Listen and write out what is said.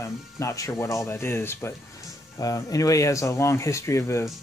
I'm not sure what all that is, but anyway, he has a long history of